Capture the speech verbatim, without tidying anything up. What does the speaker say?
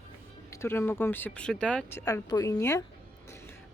które mogą się przydać albo i nie.